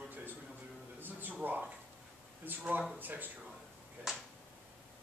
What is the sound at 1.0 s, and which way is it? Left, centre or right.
A man's voice, right.